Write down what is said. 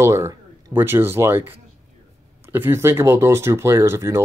Which is like, if you think about those two players, if you know